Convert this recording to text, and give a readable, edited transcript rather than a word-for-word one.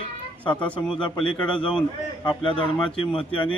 साता समुद्रा पलीकडे जाऊन आपल्या धर्माची महती आणि.